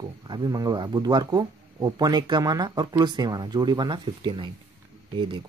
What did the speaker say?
अभी मंगलवार बुधवार को ओपन एक कम आना और क्लोज सेम आना, जोड़ी बना 59। ये देखो।